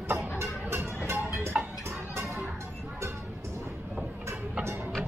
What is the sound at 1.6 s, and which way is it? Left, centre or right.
Music, right.